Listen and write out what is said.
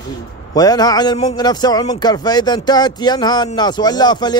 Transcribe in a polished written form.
وينهى عن نفسه عن المنكر، فإذا انتهت ينهى الناس، وإلا.